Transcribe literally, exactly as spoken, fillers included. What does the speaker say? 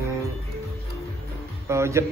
Uh,